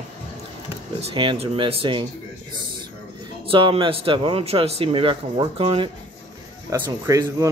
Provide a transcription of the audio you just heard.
His hands are missing. It's all messed up. I'm gonna try to see maybe I can work on it. Got some crazy glue.